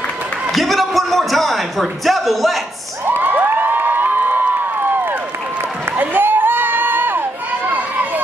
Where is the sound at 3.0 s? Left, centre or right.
Right.